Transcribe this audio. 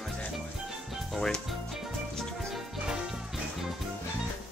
Oh wait.